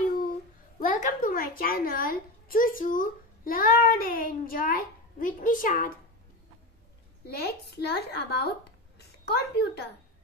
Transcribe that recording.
You? Welcome to my channel Chuchu Learn and Enjoy with Nishad. Let's learn about computer.